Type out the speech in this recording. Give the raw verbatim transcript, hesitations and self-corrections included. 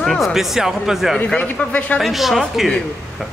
Não, especial, rapaziada. Ele veio aqui pra fechar tá negócio em choque. Comigo.